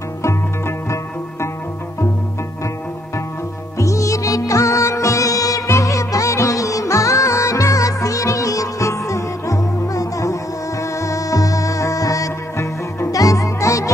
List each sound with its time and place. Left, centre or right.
0.2 s music: left
3.7 s music: left